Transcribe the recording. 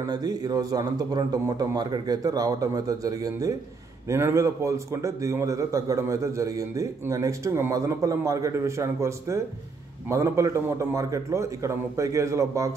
అనేది ఈరోజు అనంతపురం టమోటా మార్కెట్కి అయితే రావటం అయితే జరిగింది. నిన్నటి మీద పోల్చుకుంటే దిగుమతి అయితే తగ్గడం అయితే జరిగింది. ఇంకా నెక్స్ట్ ఇంకా మదనపల్లి మార్కెట్ విషయానికి వస్తే మదనపల్లి టమోటా మార్కెట్లో ఇక్కడ 30 కేజీల బాక్స్.